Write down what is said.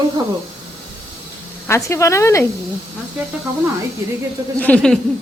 খাবো। আজকে বানাবে নাকি? আজকে একটা খাবো না, এই কি রেখে চোখের সামনে।